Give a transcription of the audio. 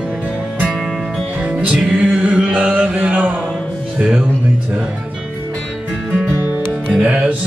Two loving arms held me tight, and as